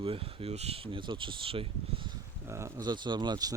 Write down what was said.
Już nieco czystszej rzece Mlecznej.